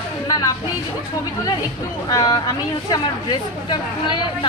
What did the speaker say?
না না, আপনি যদি ছবি তোলেন একটু, আমি হচ্ছে আমার ড্রেসটা খুলে।